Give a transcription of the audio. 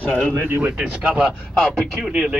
So then you would discover how peculiarly.